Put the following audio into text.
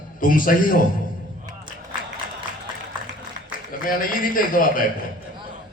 તુમ સહી હો. એટલે મેં એને એ રીતે જવાબ આપ્યો.